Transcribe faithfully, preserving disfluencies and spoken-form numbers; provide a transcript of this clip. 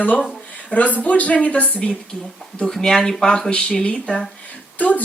Село, розбуджені до свідки, духмяні пахощі літа, тут.